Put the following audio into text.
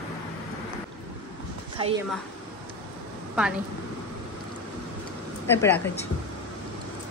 खाइए माँ पानी। एहि पर राखै छी।